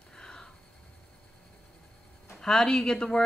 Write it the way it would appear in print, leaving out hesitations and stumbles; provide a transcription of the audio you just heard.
How do you get the word?